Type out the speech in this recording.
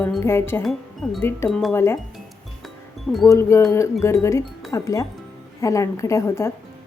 बनवून घ्यायचे आहे. अगदी टम्मवाल्या गोल गरगरीत आपल्या ह्या नानखट्या होतात.